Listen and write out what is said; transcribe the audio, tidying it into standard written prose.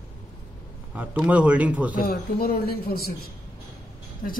हा, tumour holding forceps. Tumour holding forceps.